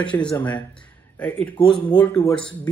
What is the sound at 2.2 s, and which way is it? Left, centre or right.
Speech, centre.